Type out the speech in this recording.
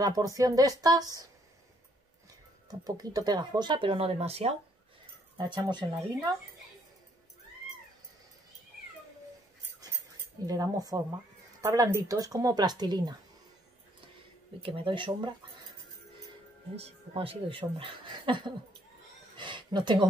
La porción de estas está un poquito pegajosa, pero no demasiado. La echamos en la harina y le damos forma. Está blandito, es como plastilina. Y que me doy sombra. ¿Ves? Pongo así doy sombra. No tengo.